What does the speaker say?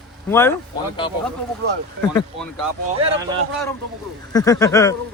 હું આવ્યું? ફોન કાપો, ફોન કાપો. રમતો બોકડો, રમતો બોકડો.